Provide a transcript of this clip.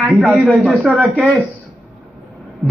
Did he register a case?